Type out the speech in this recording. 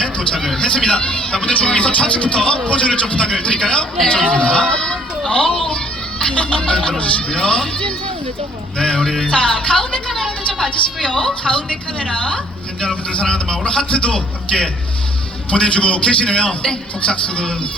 도착을 했습니다. 자, 무대 중앙에서 좌측부터 포즈를 좀 부탁을 드릴까요? 네. 이쪽입니다. 어. 한번 들어주시고요. 네, 우리 자, 가운데 카메라도 좀 봐주시고요. 가운데 카메라. 팬 여러분들 사랑하는 마음으로 하트도 함께 보내주고 계시네요. 네. 폭삭수근.